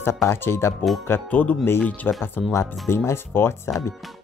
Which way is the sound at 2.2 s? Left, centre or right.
Left.